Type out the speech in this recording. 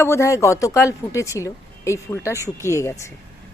বোধহয় গতকাল ফুটেছিল, এই ফুলটা শুকিয়ে গেছে।